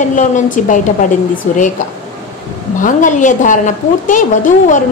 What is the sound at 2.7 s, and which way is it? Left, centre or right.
A woman's voice, left.